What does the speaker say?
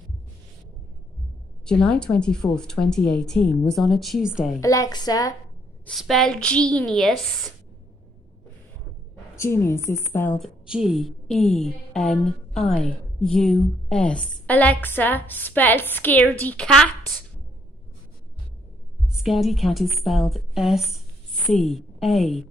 July 24th, 2018 was on a Tuesday. Alexa, spell genius. Genius is spelled Genius. Alexa, spell scaredy cat. Scaredy cat is spelled Scaredy.